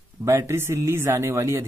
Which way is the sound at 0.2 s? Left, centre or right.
Right.